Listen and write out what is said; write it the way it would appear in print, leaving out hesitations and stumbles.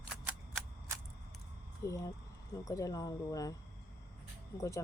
โอเคครับเราก็จะลองดูนะผมก็จะ